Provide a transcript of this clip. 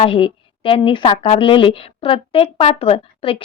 आहे. त्यांनी साकारलेले प्रत्येक पात्र.